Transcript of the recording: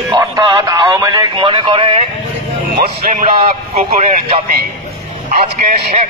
অর্থাৎ আওয়ামী লীগ মনে করে মুসলিমরা কুকুরের জাতি। আজকে শেখ